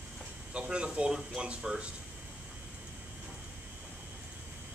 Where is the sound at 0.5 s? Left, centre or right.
Centre.